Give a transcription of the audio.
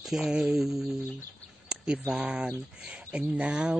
Okay, Ivan. And now